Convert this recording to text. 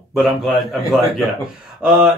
But I'm glad, yeah.